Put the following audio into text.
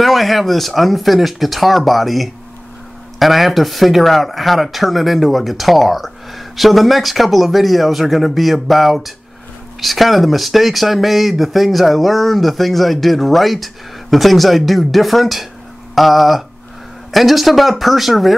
Now I have this unfinished guitar body and I have to figure out how to turn it into a guitar. So the next couple of videos are going to be about just kind of the mistakes I made, the things I learned, the things I did right, the things I do different, and just about perseverance.